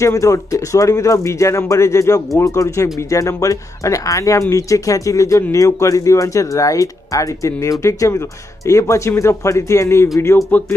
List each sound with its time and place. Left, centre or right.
0.0 s speech: left